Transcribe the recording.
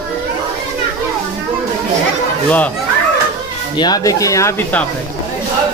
वाह, यहाँ देखिए, यहाँ भी सांप है।